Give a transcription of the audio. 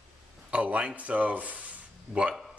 A length of, what,